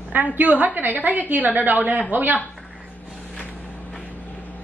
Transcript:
Ăn chưa hết cái này cái thấy cái kia là đòi đòi nè, mọi nha.